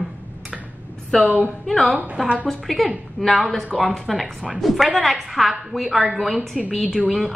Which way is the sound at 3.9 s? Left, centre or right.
Centre.